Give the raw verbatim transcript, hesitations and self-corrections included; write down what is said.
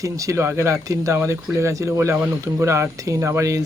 ছিল, আগের আর্থিংটা আমাদের খুলে গেছিলো বলে আবার নতুন করে আর্থিং, আবার এল।